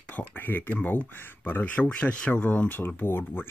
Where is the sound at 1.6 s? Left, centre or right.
Left.